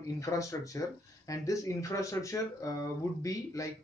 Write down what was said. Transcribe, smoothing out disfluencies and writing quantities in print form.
Infrastructure, and this infrastructure would be like